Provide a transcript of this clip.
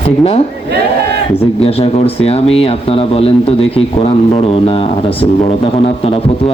ঠিক না? জিজ্ঞাসা করছি আমি, আপনারা বলেন তো দেখি কোরআন বড় না রাসূল বড়? তখন আপনারা ফতোয়া।